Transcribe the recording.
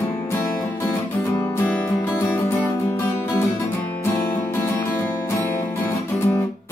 (no speech)